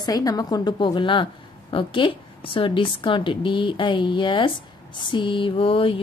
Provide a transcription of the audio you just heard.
Side நம்ம கொண்டு போகலாம். Okay, so discount DISCOUNT.